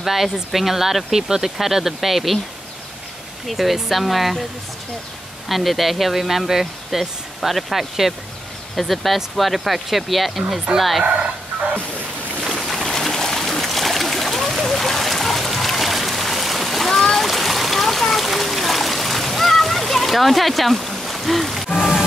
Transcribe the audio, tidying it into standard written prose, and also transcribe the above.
Tobias is bringing a lot of people to cuddle the baby, who is somewhere under there. He'll remember this water park trip as the best water park trip yet in his life. Don't touch him.